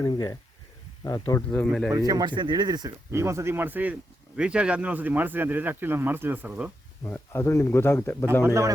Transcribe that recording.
ನಿಮಗೆ ತೋಟದ ಮೇಲೆ ಪರೀಕ್ಷೆ ಮಾಡಿಸಿ ಅಂತ ಹೇಳಿದ್ರಿ ಸರ್. ಈಗ ಒಂದ್ಸತಿ ಮಾಡಿಸಿ, ರೀಚಾರ್ಜ್ ಆದ್ಮೇಲೆ ಒಂದ್ಸತಿ ಮಾಡಿಸ್ರಿ ಅಂತ ಹೇಳಿದ್ರೆ, ಆಕ್ಚುಲಿ ನಾನು ಮಾಡಿಸ್ಲಿಲ್ಲ ಸರ್ ಅದು. ಆದರೂ ನಿಮ್ಗೆ ಗೊತ್ತಾಗುತ್ತೆ ಬದಲಾವಣೆ. ಬದಲಾವಣೆ.